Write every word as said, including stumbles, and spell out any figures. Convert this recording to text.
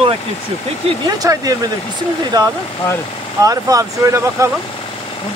Olarak geçiyor. Peki niye çay değirmeni demiş? İsminiz neydi abi? Arif. Arif abi şöyle bakalım.